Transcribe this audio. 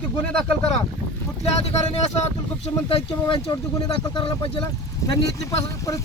गुन्हे दाखल करा. कुठल्या अधिकाऱ्याने असं अतुल खुपसे म्हणतायत की बाबा यांच्यावरती गुन्हे दाखल करायला पाहिजे? त्यांनी इथली परिस्थिती.